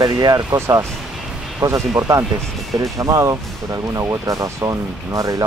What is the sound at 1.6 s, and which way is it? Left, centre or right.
Speech, right.